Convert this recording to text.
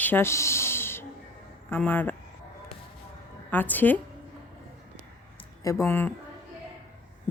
বিশ্বাস আমার আছে এবং।